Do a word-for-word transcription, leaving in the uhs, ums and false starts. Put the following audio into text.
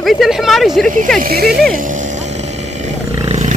بغيتي الحمار يجري كي كديري ليه؟